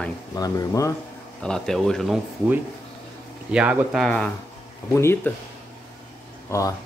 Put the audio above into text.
Lá na minha irmã, tá lá até hoje, eu não fui. E a água tá bonita, ó.